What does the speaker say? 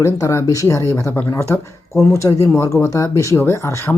তারা বেশি হারে এই ভাতা পাবেন, অর্থাৎ কর্মচারীদের মহার্ঘ ভাতা বেশি হবে। আর